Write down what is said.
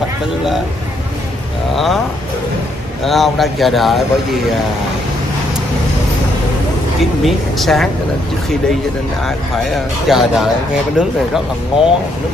Tư lên đó. Ông đang chờ đợi bởi vì kiếm miếng ăn sáng, cho nên trước khi đi cho nên ai cũng phải chờ đợi. Nghe cái nước này rất là ngon, nước.